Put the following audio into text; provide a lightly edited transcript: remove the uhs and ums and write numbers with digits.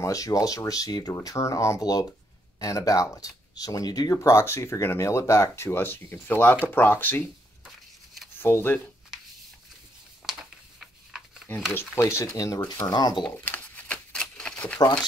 Us, you also received a return envelope and a ballot. So when you do your proxy, if you're going to mail it back to us, you can fill out the proxy, fold it, and just place it in the return envelope. The proxy